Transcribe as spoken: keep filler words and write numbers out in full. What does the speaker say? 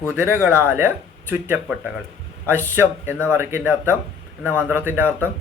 കുതിരകളാൽ ചുറ്റപ്പെട്ടവൾ. അശ്വം എന്ന വർക്കിന്റെ അർത്ഥം, എന്ന മന്ത്രത്തിന്റെ അർത്ഥം.